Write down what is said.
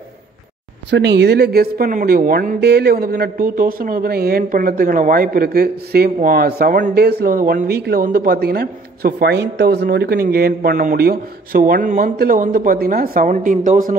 So நீங்கள் இதில் guess பண்ண முடியும். ஒன் டேலே வந்து பார்த்தீங்கன்னா 2000 வந்து பார்த்தீங்கன்னா ஏர்ன் பண்ணுறதுக்கான வாய்ப்பு இருக்குது. சேம் 7 டேஸில் வந்து ஒன் வீக்கில் வந்து பார்த்தீங்கன்னா ஸோ 5000 வரைக்கும் நீங்கள் ஏர்ன் பண்ண முடியும். ஸோ ஒன் மந்த்தில் வந்து பார்த்தீங்கன்னா 17,000.